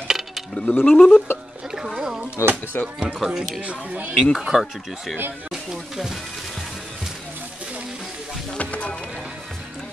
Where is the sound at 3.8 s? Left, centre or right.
Right.